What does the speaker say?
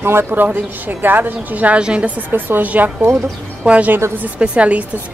Não é por ordem de chegada, a gente já agenda essas pessoas de acordo com a agenda dos especialistas.